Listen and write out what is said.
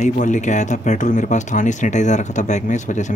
नई बॉल लेके आया था, पेट्रोल मेरे पास था नहीं, सैनिटाइजर रखा था बैग में, इस वजह से।